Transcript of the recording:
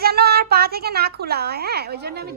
যেন আর পা থেকে না খোলা হয়, হ্যাঁ, ওই জন্য আমি।